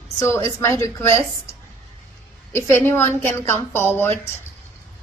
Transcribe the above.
So it's my request, if anyone can come forward.